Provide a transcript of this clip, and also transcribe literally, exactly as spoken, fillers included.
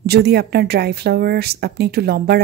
যদি আপনার dry flowers আপনি একটু লম্বা।